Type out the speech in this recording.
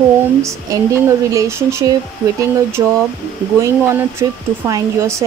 Homes, ending a relationship, quitting a job, going on a trip to find yourself.